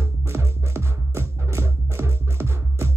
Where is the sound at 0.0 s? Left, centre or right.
Right.